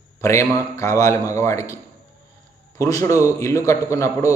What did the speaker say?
ప్రేమ కావాలి మగవాడికి. పురుషుడు ఇల్లు కట్టుకున్నప్పుడు.